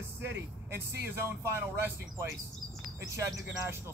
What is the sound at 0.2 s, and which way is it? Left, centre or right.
Speech, right.